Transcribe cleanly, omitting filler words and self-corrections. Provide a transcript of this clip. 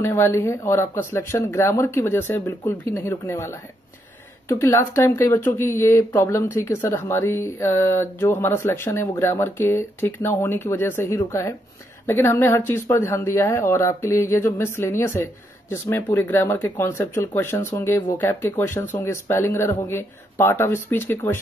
होने वाली है और आपका सिलेक्शन ग्रामर की वजह से बिल्कुल भी नहीं रुकने वाला है। क्योंकि लास्ट टाइम कई बच्चों की ये प्रॉब्लम थी कि सर हमारी जो हमारा सिलेक्शन है वो ग्रामर के ठीक ना होने की वजह से ही रुका है, लेकिन हमने हर चीज पर ध्यान दिया है और आपके लिए ये जो मिसलेनियस है जिसमें पूरे ग्रामर के कॉन्सेप्चुअल क्वेश्चंस होंगे, वोकैब के क्वेश्चंस होंगे, स्पेलिंग एरर होंगे, part of speech के क्वेश्चन।